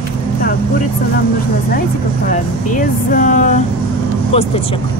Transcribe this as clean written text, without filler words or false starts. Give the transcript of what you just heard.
Так, курица нам нужна, знаете, какая? Без косточек.